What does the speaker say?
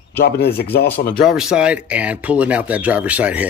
Dropping his exhaust on the driver's side and pulling out that driver's side head.